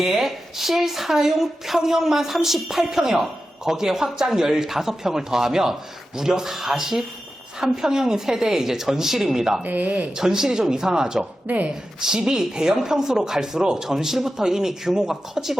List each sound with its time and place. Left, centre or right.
0.0 s a woman's voice: centre
9.6 s speech: right
10.2 s a woman's voice: centre
11.4 s speech: right
11.9 s a woman's voice: centre